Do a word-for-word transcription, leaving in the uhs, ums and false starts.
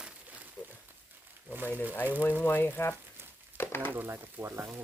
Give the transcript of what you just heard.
หน่อไม้หนึ่งไอห่วยๆครับ นั่งโดนลายกับปวดหลัง.